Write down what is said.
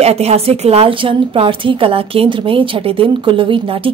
ऐतिहासिक लालचंद प्रार्थी कला केंद्र में छठे दिन कुल्लूवी नाटी।